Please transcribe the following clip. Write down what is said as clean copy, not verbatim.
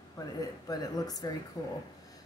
But it looks very cool.